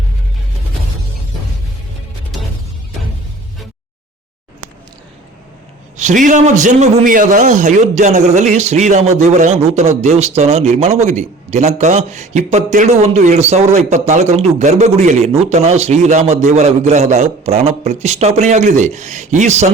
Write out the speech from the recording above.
ಶ್ರೀರಾಮ ಜನ್ಮಭೂಮಿಯಾದ ಅಯೋಧ್ಯ ನಗರದಲ್ಲಿ ಶ್ರೀರಾಮ ದೇವರ ನೂತನ ದೇವಸ್ಥಾನ ನಿರ್ಮಾಣವಾಗಿದೆ. ದಿನಾಂಕ 22-1-2024ರಂದು ಗರ್ಭಗುಡಿಯಲ್ಲಿ ನೂತನ ಶ್ರೀರಾಮ ದೇವರ ವಿಗ್ರಹದ ಪ್ರಾಣ ಪ್ರತಿಷ್ಠಾಪನೆಯಾಗಲಿದೆ. ಈ.